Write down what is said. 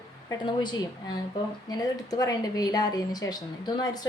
പെട്ടെന്ന് പോയി ചെയ്യും. ഇപ്പോൾ ഞാനത് എടുത്ത് പറയുന്നുണ്ട് വെയിലാറിയതിന് ശേഷം. ഇതൊന്നും ആരും.